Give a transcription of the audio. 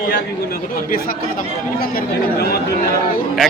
বেচার দাম।